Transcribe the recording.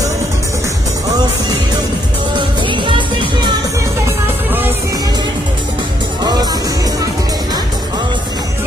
एक बार फिर से आरसीएम परिवार से मेरा निवेदन है।